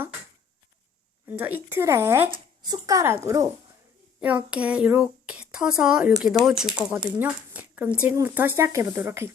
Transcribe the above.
먼저 이 틀에 숟가락으로 이렇게 터서 이렇게 넣어줄 거거든요. 그럼 지금부터 시작해 보도록 할게요.